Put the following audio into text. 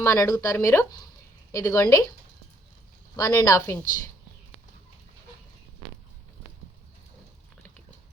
అని అడుగుతారు మీరు. ఇదిగోండి 1.5 ఇంచ్.